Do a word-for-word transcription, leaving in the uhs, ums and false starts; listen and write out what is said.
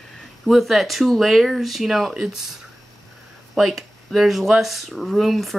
With that two layers, you know, it's like there's less room for